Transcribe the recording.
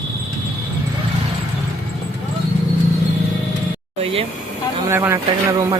এই যে আমরা এখন একটা এখানে রুম।